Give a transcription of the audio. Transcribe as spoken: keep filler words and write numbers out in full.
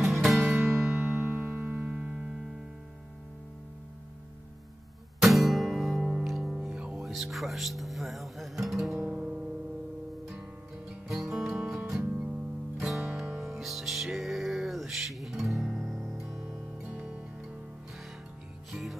He always crushed the velvet. He used to share the sheet. He gave